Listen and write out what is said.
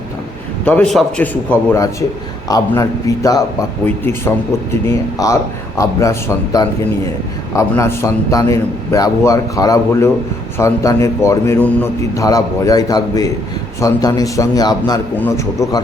তবে সবচেয়ে সুখবর আছে আপনার পিতা বা পৈতৃক সম্পত্তি নিয়ে আর আপনার সন্তানকে নিয়ে। আপনার সন্তানের ব্যবহার খারাপ হলেও সন্তানের কর্মের উন্নতির ধারা বজায় থাকবে। সন্তানের সঙ্গে আপনার কোনো ছোটোখাটো।